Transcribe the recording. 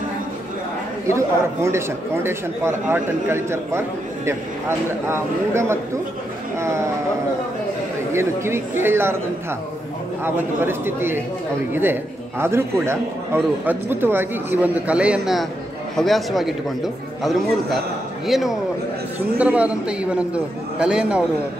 ಇದು ಅವರ foundation for art and culture for deaf. ಅಂದರೆ ಆ ಮೂಗ ಮತ್ತು ಏನು ಕಿವಿ ಕೇಳಲಾರದಂಥ ಆ ಒಂದು ಪರಿಸ್ಥಿತಿ ಅವರಿಗಿದೆ. ಆದರೂ ಕೂಡ ಅವರು ಅದ್ಭುತವಾಗಿ ಈ ಒಂದು ಕಲೆಯನ್ನು ಹವ್ಯಾಸವಾಗಿಟ್ಟುಕೊಂಡು ಅದರ ಮೂಲಕ ಏನು ಸುಂದರವಾದಂಥ ಈ ಒಂದೊಂದು ಕಲೆಯನ್ನು ಅವರು.